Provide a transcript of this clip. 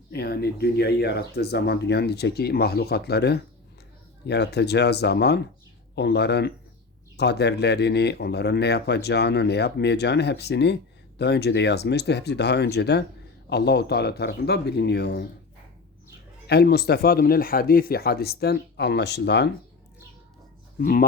Yani dünyayı yarattığı zaman, dünyanın içindeki mahlukatları yaratacağı zaman onların kaderlerini, onların ne yapacağını, ne yapmayacağını hepsini daha önce de yazmıştı. Hepsi daha önce de Allahu Teala tarafından biliniyor. El mustafadu minel hadisi, hadisten anlaşılan.